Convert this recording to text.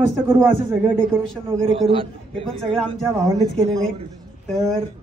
मस्त करू, असं सगळं डेकोरेशन वगैरे करू. हे पण सगळं आमच्या भावानेच केलेलं आहे. तर.